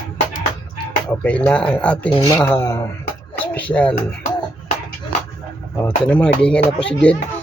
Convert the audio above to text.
Okay na ang ating maha special. O, ito naman, naghingi na po si Jed.